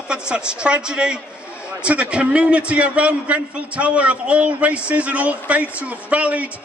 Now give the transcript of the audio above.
Suffered such tragedy, to the community around Grenfell Tower of all races and all faiths who have rallied.